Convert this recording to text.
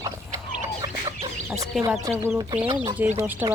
আজকে বাচ্চাগুলোকে যে 10টা।